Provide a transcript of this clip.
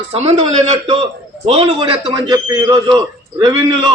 సంబంధం లేనట్టు ఫోన్లు కూడా ఎత్తమని చెప్పి ఈరోజు రెవెన్యూలో.